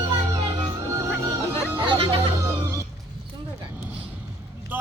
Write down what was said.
সুন্দর গান।